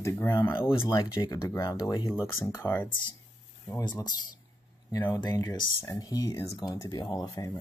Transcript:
DeGrom, I always like Jacob deGrom, the way he looks in cards. He always looks, you know, dangerous, and he is going to be a Hall of Famer.